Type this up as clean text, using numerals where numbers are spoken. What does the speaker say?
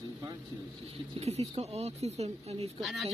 Because he's got autism and he's got.